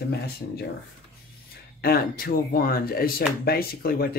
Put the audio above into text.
The messenger. Two of Wands. So basically what